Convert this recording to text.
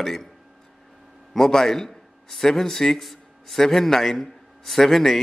Mobile 767978।